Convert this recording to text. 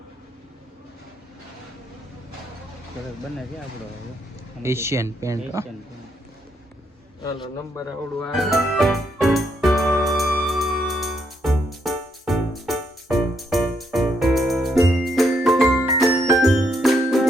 Colour બને છે આપણો હવે. Asian paint. Asian paint. હાલો, નંબર આવડું આ.